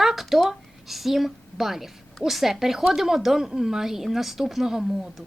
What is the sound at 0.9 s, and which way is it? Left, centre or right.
A woman's voice, centre.